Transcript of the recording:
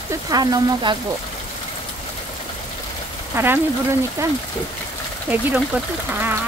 다 넘어가고 바람이 부르니까 백일홍꽃도 다